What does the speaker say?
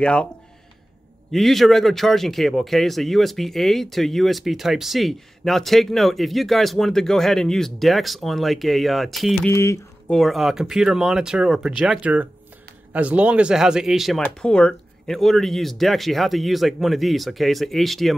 Out. You use your regular charging cable, okay? It's a USB-A to USB Type-C. Now take note, if you guys wanted to go ahead and use DeX on like a TV or a computer monitor or projector, as long as it has a HDMI port, in order to use DeX, you have to use like one of these, okay? It's a HDMI.